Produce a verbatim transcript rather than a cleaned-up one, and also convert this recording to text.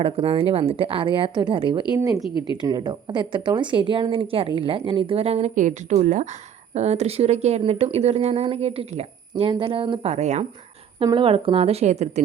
വടക്കുന്നാഥന്റെ വന്നിട്ട് അറിയാത്തൊരറിവ് ഇന്ന് എനിക്ക് കിട്ടിയിട്ടുണ്ട് കേട്ടോ. അത് എത്രത്തോളം ശരിയാണെന്ന് എനിക്കറിയില്ല. ഞാൻ ഇതുവരെ അങ്ങനെ കേട്ടിട്ടുമില്ല. തൃശ്ശൂരൊക്കെ ആയിരുന്നിട്ടും ഇതുവരെ ഞാനങ്ങനെ കേട്ടിട്ടില്ല. ഞാൻ എന്തായാലും അതൊന്ന് പറയാം. നമ്മൾ വടക്കുന്നാഥ ക്ഷേത്രത്തിന്.